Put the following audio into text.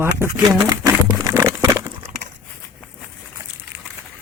Wartegnya.